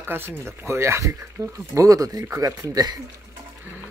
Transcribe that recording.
같습니다. 보약. 먹어도 될 것 같은데.